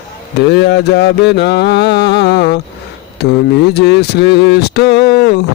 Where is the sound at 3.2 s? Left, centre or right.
Left.